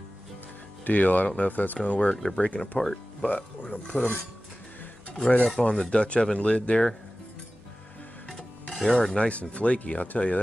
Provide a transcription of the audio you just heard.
deal. I don't know if that's going to work. They're breaking apart, but we're going to put them right up on the Dutch oven lid there. They are nice and flaky, I'll tell you.